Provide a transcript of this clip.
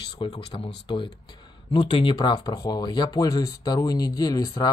Сколько уж там он стоит. Ну ты не прав про Huawei. Я пользуюсь вторую неделю и сравниваю.